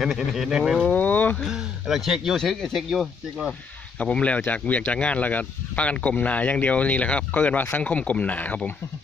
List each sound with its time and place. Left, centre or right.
0.0 s speech: centre
0.8 s speech: centre
1.4 s speech: centre
4.0 s speech: centre